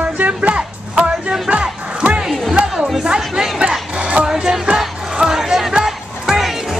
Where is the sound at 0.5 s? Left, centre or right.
Right.